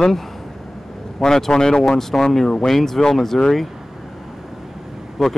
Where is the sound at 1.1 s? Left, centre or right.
Left.